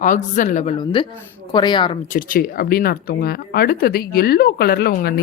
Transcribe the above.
Oxygen level வந்து குறைய ஆரம்பிச்சிருச்சு அப்படின்னு அர்த்தங்க. அடுத்தது எல்லோ கலரில் உங்கள்